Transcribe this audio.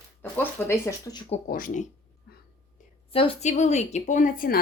Також по 10 штучок у кожній. Це ось ці великі, повна ціна.